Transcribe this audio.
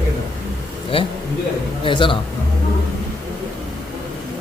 ഏ? ഏസാണോ?